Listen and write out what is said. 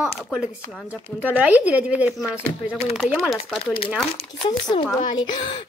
Quello che si mangia, appunto. Allora, io direi di vedere prima la sorpresa, quindi togliamo la spatolina. Chissà se sono uguali.